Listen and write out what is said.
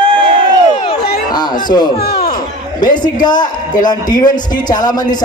So బేసిక్గా ఇలాంటి ఈవెంట్స్కి చాలా మంది.